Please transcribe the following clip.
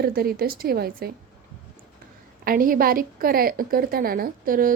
दरदरीतच ठेवायचं आहे. आणि हे बारीक करताना ना तर.